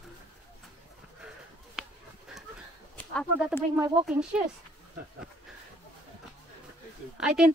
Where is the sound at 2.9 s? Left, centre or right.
Centre.